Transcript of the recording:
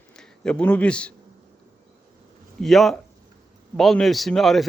Bunu biz ya bal mevsimi.